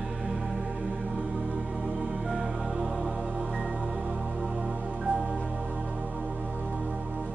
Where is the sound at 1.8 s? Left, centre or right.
Right.